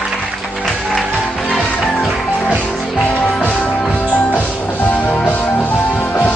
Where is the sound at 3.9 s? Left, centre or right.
Left.